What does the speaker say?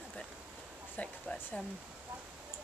A bit thick, but.